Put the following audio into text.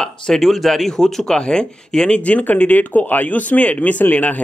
Schedule जारी हो चुका है, यानी जिन कैंडिडेट को आयुष में एडमिशन लेना है।